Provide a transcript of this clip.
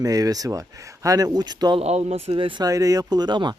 Meyvesi var. Hani uç dal alması vesaire yapılır ama.